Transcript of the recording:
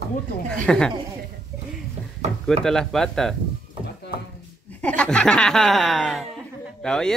Cuto. Cuto las patas. ¿Está oyendo?